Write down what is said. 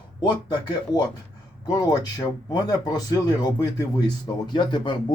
От таке от. Коротше, мене просили робити висновок. Я тепер буду.